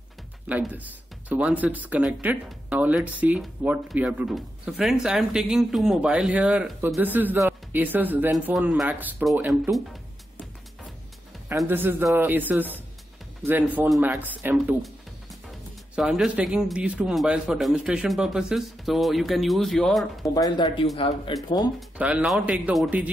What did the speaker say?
Like this. So once it's connected, now let's see what we have to do. So friends, I am taking two mobile here. So this is the Asus Zenfone Max Pro M2 and this is the Asus Zenfone Max M2. So I'm just taking these two mobiles for demonstration purposes. So you can use your mobile that you have at home. So I'll now take the OTG.